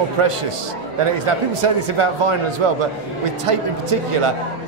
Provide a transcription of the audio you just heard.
Precious than it is now. People say this about vinyl as well, but with tape in particular,